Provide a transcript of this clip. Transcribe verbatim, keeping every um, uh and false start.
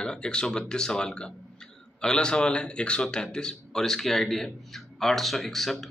एक सौ बत्तीस सवाल का। अगला सवाल है एक सौ तैंतीस और इसकी आईडी है आठ सौ इकसठ।